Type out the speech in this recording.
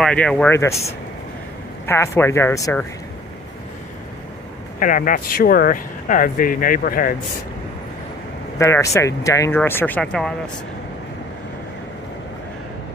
Idea where this pathway goes, and I'm not sure of the neighborhoods that are, say, dangerous or something like this.